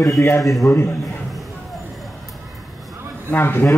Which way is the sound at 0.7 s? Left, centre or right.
Left.